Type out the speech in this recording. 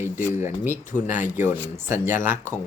เดือนมิถุนายน สัญลักษณ์ของ